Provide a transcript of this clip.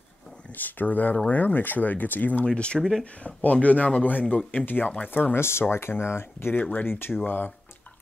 Stir that around, make sure that it gets evenly distributed. While I'm doing that, I'm gonna go ahead and go empty out my thermos so I can get it ready to